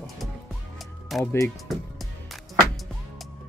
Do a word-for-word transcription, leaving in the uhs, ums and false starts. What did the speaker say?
All big.